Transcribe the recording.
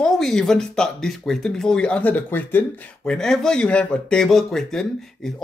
Before we even start this question, before we answer the question, whenever you have a table question, it's